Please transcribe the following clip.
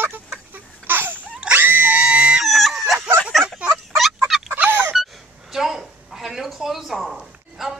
Don't. I have no clothes on.